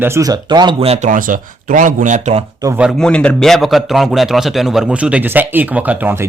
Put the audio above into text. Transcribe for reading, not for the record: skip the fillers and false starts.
શું છે? 3 ગુણ્યા 3 છે. 3 ગુણ્યા 3, તો વર્ગમૂળની અંદર બે વખત 3 ગુણ્યા 3 છે, તો એનું વર્ગમૂળ શું થઈ જશે? એક વખત 3 થઈ.